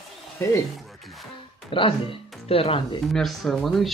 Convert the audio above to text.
Hei! Rande, stă Rande. Merg să mănânc.